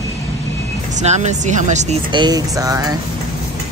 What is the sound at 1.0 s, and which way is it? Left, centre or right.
Speech, right.